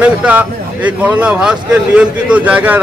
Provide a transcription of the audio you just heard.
অনেকটা এই করোনা ভাইরাসকে নিয়ন্ত্রিত জায়গায়।